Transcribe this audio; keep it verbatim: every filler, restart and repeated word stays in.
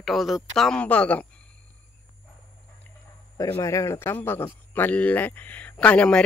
കേട്ടോ, ഇത് തമ്പകം ഒരു മരമാണ്. തമ്പകം നല്ല കനമരം.